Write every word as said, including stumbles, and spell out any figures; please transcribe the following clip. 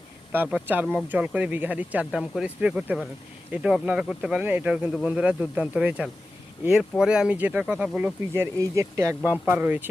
তারপর চার মগ জল করে বিঘারি চার ড্রাম করে স্প্রে করতে পারেন। এটাও আপনারা করতে পারেন, এটাও কিন্তু বন্ধুরা দুর্দান্ত রেজাল্ট। এরপরে আমি যেটার কথা বলবো, পিজের এই যে ট্যাগ বাম্পার রয়েছে।